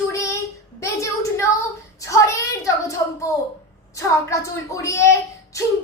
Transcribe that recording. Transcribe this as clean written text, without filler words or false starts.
জুড়ে বেজে উঠল ঝড়ের জগঝম্প, ঝাঁকড়া চুল উড়িয়ে।